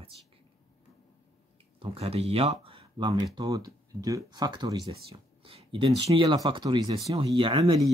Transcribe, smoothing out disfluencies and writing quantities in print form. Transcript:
Donc هذه هي la méthode de factorisation. إذا شنو هي la factorisation؟ هي عملية.